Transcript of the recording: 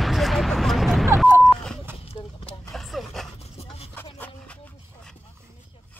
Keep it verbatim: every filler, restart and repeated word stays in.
Achso. Ja, das können wir im Probeschock machen, nicht jetzt.